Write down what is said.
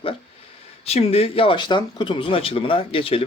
Şimdi yavaştan kutumuzun açılımına geçelim.